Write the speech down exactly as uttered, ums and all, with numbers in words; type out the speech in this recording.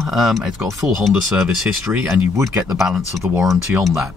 Um, it's got full Honda service history, and you would get the balance of the warranty on that.